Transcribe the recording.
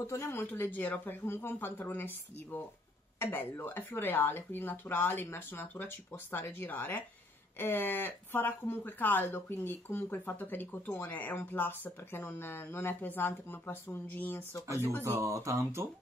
Cotone è molto leggero perché comunque è un pantalone estivo. È bello, è floreale, quindi naturale, immerso in natura, ci può stare a girare. Farà comunque caldo, quindi comunque il fatto che è di cotone è un plus perché non è pesante come può essere un jeans o cose Aiuta così. Tanto.